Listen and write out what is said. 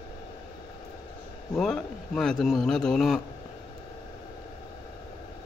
โอ้ย มาซุมื้อเนาะโตเนาะ